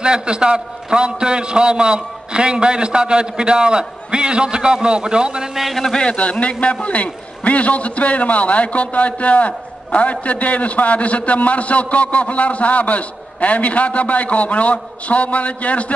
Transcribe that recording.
Slechte start van Teun Scholman. Ging bij de start uit de pedalen. Wie is onze koploper? De 149, Nick Meppeling. Wie is onze tweede man? Hij komt uit de Dedemsvaart. Is het de Marcel Kok of Lars Habes? En wie gaat daarbij komen hoor? Schoolmannetje herstel.